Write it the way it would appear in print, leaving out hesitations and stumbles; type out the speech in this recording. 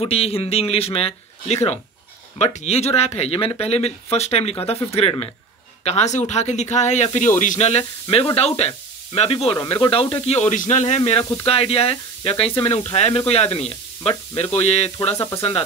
फूटी हिंदी इंग्लिश में लिख रहा हूँ। बट ये जो रैप है ये मैंने पहले फर्स्ट टाइम लिखा था 5th grade में। कहाँ से उठा के लिखा है या फिर ये ओरिजिनल है, मेरे को डाउट है। मैं अभी बोल रहा हूँ, मेरे को डाउट है कि ये ओरिजिनल है, मेरा खुद का आइडिया है या कहीं से मैंने उठाया है, मेरे को याद नहीं है। बट मेरे को ये थोड़ा सा पसंद आता।